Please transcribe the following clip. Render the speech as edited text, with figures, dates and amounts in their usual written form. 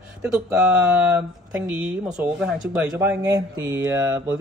Tiếp tục thanh lý một số cái hàng trưng bày cho bác anh em. Thì với.